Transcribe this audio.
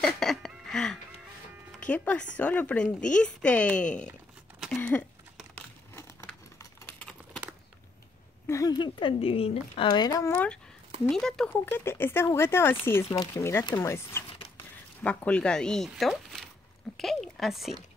¿Qué pasó? ¿Lo prendiste? Ay, tan divina. A ver, amor, mira tu juguete. Este juguete va así, Smokey. Mira, te muestro. Va colgadito. Ok, así.